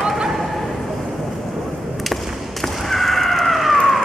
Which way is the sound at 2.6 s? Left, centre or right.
Centre.